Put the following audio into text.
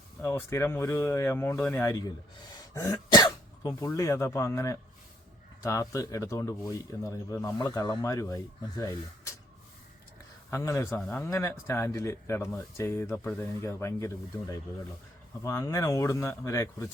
സ്ഥിരം ഒരു എമൗണ്ട് തന്നെ ആയിരിക്കുമല്ലോ. അപ്പം പുള്ളി അതപ്പം അങ്ങനെ താത്ത് എടുത്തുകൊണ്ട് പോയി എന്ന് പറഞ്ഞപ്പോൾ നമ്മൾ കള്ളന്മാരുമായി, മനസ്സിലായില്ലേ? അങ്ങനെ ഒരു സാധനം അങ്ങനെ സ്റ്റാൻഡിൽ കിടന്ന് ചെയ്തപ്പോഴത്തേന് എനിക്കത് ഭയങ്കര ബുദ്ധിമുട്ടായിപ്പോയി കേട്ടോ. അപ്പോൾ അങ്ങനെ ഓടുന്നവരെ കുറിച്ച്.